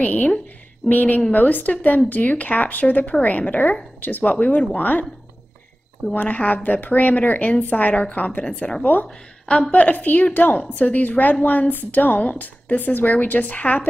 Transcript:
Green, meaning most of them do capture the parameter, which is what we would want. We want to have the parameter inside our confidence interval, but a few don't. So these red ones don't. This is where we just happen